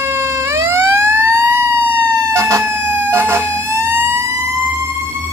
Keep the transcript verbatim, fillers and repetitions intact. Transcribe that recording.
(no speech)